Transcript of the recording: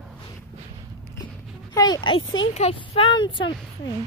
Hey, I think I found something.